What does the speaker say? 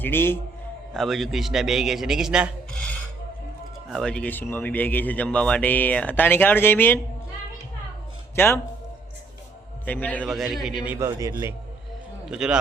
ખીચડી. આ બાજુ કૃષ્ણા બે ગઈ છે ને કૃષ્ણા? આ બાજુ કૃષ્ણ મમ્મી બે ગઈ છે જમવા માટે. તાણી ખાવાનું જયમીન? ચમ જયમીને તો વઘારી ખીચડી નહીં ભાવતી એટલે. તો ચલો.